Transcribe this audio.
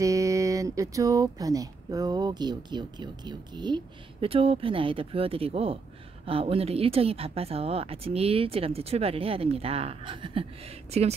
이쪽 편에 여기 요쪽 편에 아이들 보여드리고, 오늘은 일정이 바빠서 아침 일찌감치 출발을 해야 됩니다. 지금.